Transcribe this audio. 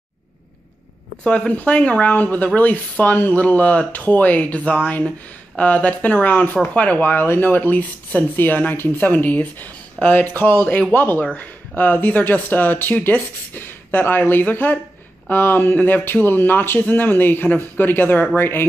So I've been playing around with a really fun little toy design that's been around for quite a while. I know at least since the 1970s. It's called a Wobbler. These are just two discs that I laser cut, and they have two little notches in them, and they kind of go together at right angles.